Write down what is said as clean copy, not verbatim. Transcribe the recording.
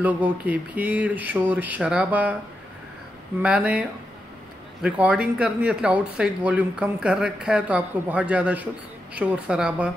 लोगों की भीड़, शोर शराबा। मैंने रिकॉर्डिंग करनी है इसलिए आउटसाइड वॉल्यूम कम कर रखा है, तो आपको बहुत ज़्यादा शोर शराबा।